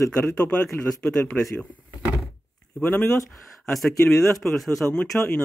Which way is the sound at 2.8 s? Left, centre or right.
Left.